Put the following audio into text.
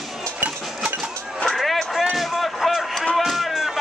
Recemos por su alma.